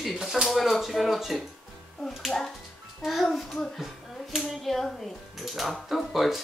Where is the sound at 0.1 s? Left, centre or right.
Centre.